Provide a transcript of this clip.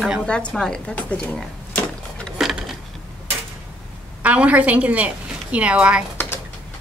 Oh, well, that's the Dina. I don't want her thinking that, you know, I.